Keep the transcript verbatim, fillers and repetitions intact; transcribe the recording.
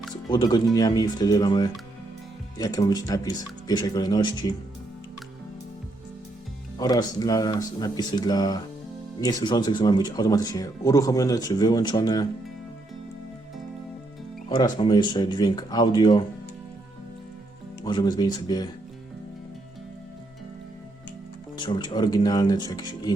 Z udogodnieniami, wtedy mamy, jaki ma być napis w pierwszej kolejności oraz dla, napisy dla niesłyszących, które mają być automatycznie uruchomione czy wyłączone. Oraz mamy jeszcze dźwięk audio. Możemy zmienić sobie, czy ma być oryginalny, czy jakiś inny.